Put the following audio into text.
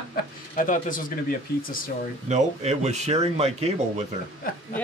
I thought this was going to be a pizza story. No, it was sharing my cable with her.